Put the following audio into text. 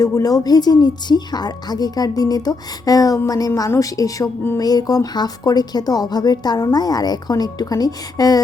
আলুগুলোও ভেজে নিচ্ছি। আর আগেকার দিনে তো মানে মানুষ এসব এরকম হাফ করে খেত অভাবের তাড়নায়, আর এখন একটুখানি।